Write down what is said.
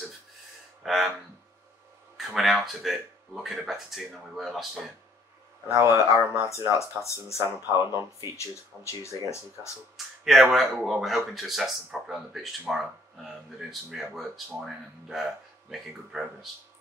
Of coming out of it looking a better team than we were last year. And how are Aaron Martin, Alex Pattison and Simon Power non-featured on Tuesday against Newcastle? Yeah, we're hoping to assess them properly on the pitch tomorrow. They're doing some rehab work this morning and making good progress.